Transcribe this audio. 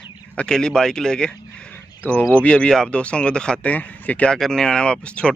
अकेली बाइक लेके, तो वो भी अभी आप दोस्तों को दिखाते हैं कि क्या करने आना है वापस। छोटा।